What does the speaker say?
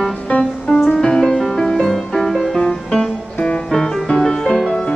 (no speech)